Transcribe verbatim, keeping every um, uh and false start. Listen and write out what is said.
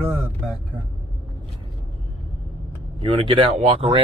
Back there. You wanna get out and walk around?